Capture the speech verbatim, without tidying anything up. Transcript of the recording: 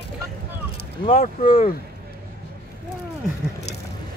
Mushroom.